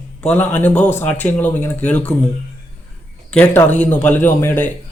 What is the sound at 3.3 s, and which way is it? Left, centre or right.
Speech, centre.